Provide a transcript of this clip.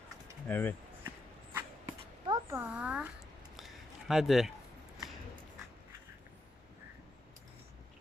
Evet. Baba. Hadi.